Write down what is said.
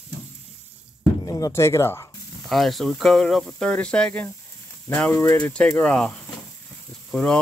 And then we're gonna take it off. All right, so we covered it up for 30 seconds. Now we're ready to take her off. Just put her